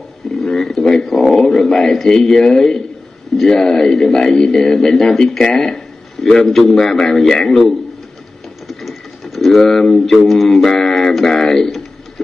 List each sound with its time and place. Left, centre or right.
0.4 s a man's voice: centre
8.6 s a sound: centre
11.1 s a man's voice: centre